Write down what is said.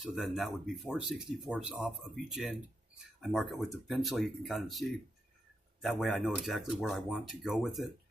So then that would be 4/64 off of each end. I mark it with the pencil, you can kind of see. That way I know exactly where I want to go with it.